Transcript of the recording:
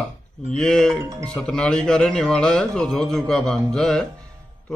ये सतनाली का रहने वाला है, जो जोजू का भांजा है। तो।